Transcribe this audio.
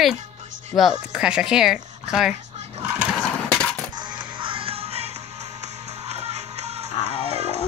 Well, crash our car. Ow.